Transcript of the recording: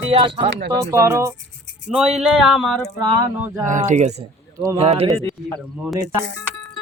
দিয়া শান্ত করো, নইলে আমার প্রাণ যায়। ঠিক আছে। তোমার মনে।